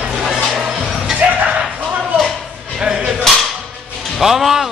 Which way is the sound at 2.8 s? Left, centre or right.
Right.